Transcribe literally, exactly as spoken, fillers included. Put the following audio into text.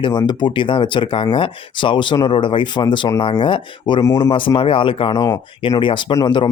வந்து பூட்டி தான் வச்சுருக்காங்க. ஸோ ஹவுஸ் ஓனரோட ஒய்ஃப் வந்து சொன்னாங்க, ஒரு மூணு மாதமாகவே ஆளு காணோம், என்னுடைய ஹஸ்பண்ட் வந்து ரொம்ப.